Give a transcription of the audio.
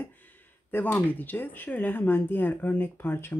devam edeceğiz. Şöyle hemen diğer örnek parçamı.